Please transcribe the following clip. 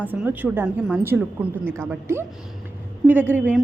మాసంలో చూడడానికి మంచి లుక్ ఉంటుంది కాబట్టి మీ దగ్గర ఇవేం.